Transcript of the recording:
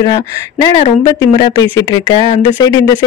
என்னடா ரொம்ப திமிரா பேசிட்டு இருக்க, அந்த சைடு இந்த சைடு.